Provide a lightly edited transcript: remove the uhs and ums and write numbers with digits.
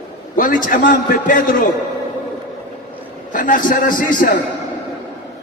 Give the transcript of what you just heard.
Wali ch'amampi Pedro, janax sarasisa.